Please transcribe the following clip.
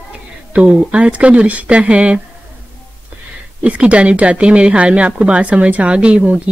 तो आज का जो रिश्ता है इसकी जानिब जाते हैं। मेरे हाल में आपको बात समझ आ गई होगी।